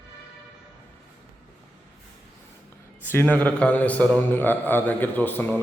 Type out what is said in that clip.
Srinagar colony surrounding ఆ దగ్గర చూస్తున్నాం.